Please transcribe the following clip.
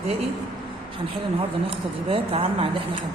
ابتدائي. هنحل النهارده، ناخد تدريبات عامة على اللي إحنا خدناه.